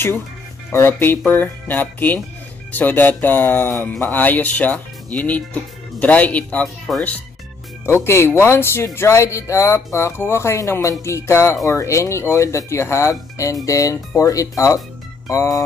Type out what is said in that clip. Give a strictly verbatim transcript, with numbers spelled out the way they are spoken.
Or a paper napkin so that uh, maayos siya. You need to dry it up first. Okay, once you dried it up, uh, kuha kayo ng mantika or any oil that you have and then pour it out. Uh,